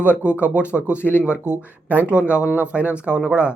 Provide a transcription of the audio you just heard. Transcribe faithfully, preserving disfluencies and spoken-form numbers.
Work, cupboards work, ceiling work, bank loan కావాలన్నా, finance కావాలన్నా కూడా.